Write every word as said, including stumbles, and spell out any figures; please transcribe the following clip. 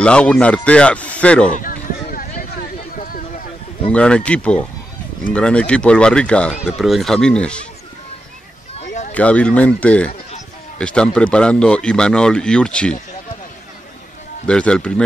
Lagun Artea cero. Un gran equipo, un gran equipo el Barrika de prebenjamines, que hábilmente están preparando Imanol y Urchi desde el primer.